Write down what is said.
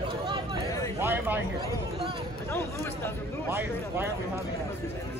Why am I here? I know Lewis doesn't. Why are we having this?